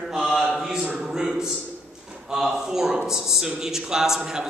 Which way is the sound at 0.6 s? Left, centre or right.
Centre.